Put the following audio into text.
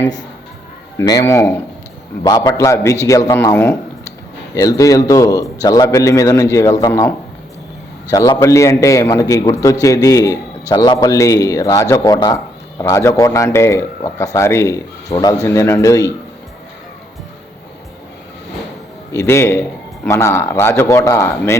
మేము బాపట్ల బీచ్కి వెళ్తున్నాము. వెళ్తూ వెళ్తూ చల్లపల్లి మీద నుంచి వెళ్తున్నాం. చల్లపల్లి అంటే మనకి గుర్తొచ్చేది చల్లపల్లి రాజకోట. రాజకోట అంటే ఒక్కసారి చూడాల్సిందేనండి. ఇదే మన రాజకోట మెయిన్.